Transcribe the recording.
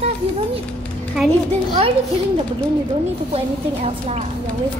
You don't need. If they're already killing the balloon, you don't need to put anything else lah. You're wasting.